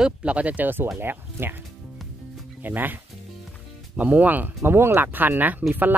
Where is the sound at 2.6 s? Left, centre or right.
Right.